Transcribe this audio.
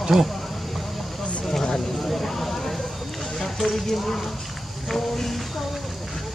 ចុះ។